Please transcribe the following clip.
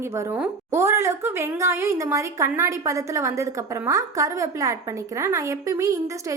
வரும். ஓரளவுக்கு வெங்காயம் இந்த மாதிரி கண்ணாடி பதத்தில் வந்ததுக்கு அப்புறமா கருவேப்பிலை ஆட் பண்ணிக்கிறேன். நான் எப்பயுமே இந்த ஸ்டேஜ்.